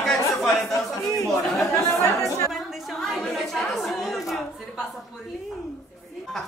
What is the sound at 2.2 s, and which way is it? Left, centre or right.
Chatter, left.